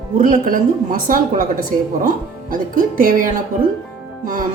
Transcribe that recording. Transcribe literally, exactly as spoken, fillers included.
உருளைக்கிழங்கு மசால் கொழுக்கட்டை செய்ய போகிறோம். அதுக்கு தேவையான பொருள்.